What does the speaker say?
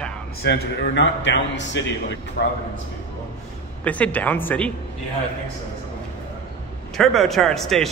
Center, or not down city like Providence people. They say down city? Yeah, I think so. Something like that. Turbocharge station.